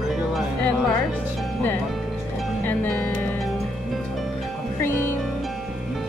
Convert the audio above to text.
And large. 네. And then cream.